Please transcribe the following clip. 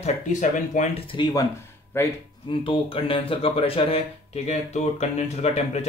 37.31, right. तो condenser का pressure है, ठीक है, तो कंडेंसर का टेम्परेचर।